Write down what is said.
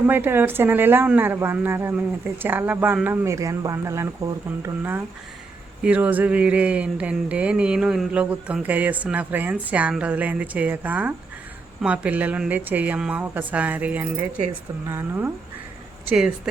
బయట ఛానల్ ఎలా ఉన్నారు? బాగున్నారా? మేమైతే చాలా బాగున్నాం. మీరు కానీ బాగుండాలని కోరుకుంటున్నా. ఈరోజు వీడియో ఏంటంటే, నేను ఇంట్లో గుత్తొంకాయ చేస్తున్నా ఫ్రెండ్స్. చాలా రోజులైంది చేయక. మా పిల్లలుండి చెయ్యమ్మా ఒకసారి అంటే చేస్తున్నాను. చేస్తే.